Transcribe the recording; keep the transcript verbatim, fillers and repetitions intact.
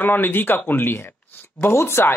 करुणानिधि का कुंडली है। बहुत सा।